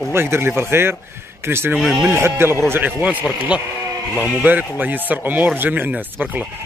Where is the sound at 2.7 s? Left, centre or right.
Right.